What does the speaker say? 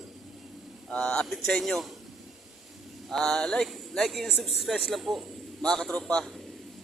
Update sa inyo. Like and subscribe lang po, mga katropa.